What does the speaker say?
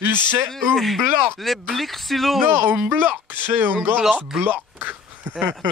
I sé un bloc. Le blic silù. No, un bloc, sei un gros bloc.